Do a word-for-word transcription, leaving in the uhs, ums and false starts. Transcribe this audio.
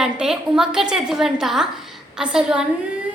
అంటే ఉమక్క చేతి వంట అసలు అన్ని.